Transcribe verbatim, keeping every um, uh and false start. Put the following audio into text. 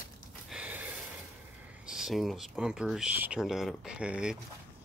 Seamless bumpers turned out okay.